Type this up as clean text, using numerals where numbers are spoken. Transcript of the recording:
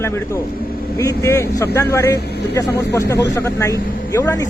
मिळतो. मी ते शब्दांद्वारे तुमच्यासमोर स्पष्ट करू शकत नाही. एवढा.